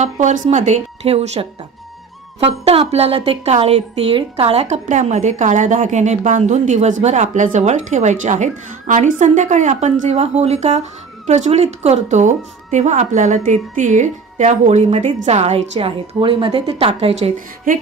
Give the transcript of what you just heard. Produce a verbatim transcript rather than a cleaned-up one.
पर्समध्ये ठेवू शकता. फक्त आपल्याला ते काळे तीळ काळ्या कपड्यामध्ये काळ्या धाग्याने बांधून दिवसभर आपल्याजवळ ठेवायचे आहेत आणि संध्याकाळी आपण जेव्हा होलिका प्रज्वलित करतो तेव्हा आपल्याला ते तीळ त्या होळीमध्ये जाळायचे आहेत, होळीमध्ये ते टाकायचे आहेत. हे.